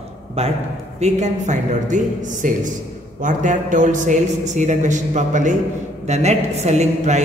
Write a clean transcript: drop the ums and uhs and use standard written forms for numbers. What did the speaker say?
But we can find out the sales. What they have told sales, see the question properly. The net selling price.